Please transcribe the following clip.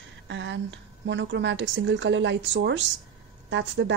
And monochromatic single color light source. That's the back.